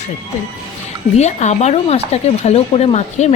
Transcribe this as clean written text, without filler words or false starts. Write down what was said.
তেল দিয়ে আবারও মাছটাকে ভালো করে মাখিয়ে।